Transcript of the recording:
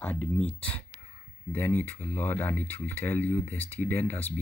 Admit. Then it will load and it will tell you the student has been.